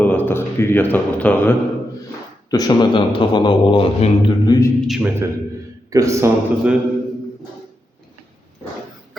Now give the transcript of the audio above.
Artıq bir yataq otağı. Döşəmədən tavana olan hündürlük 2 metr 40 santidir.